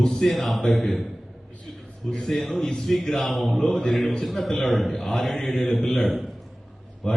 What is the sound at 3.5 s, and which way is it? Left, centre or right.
Mantra, centre.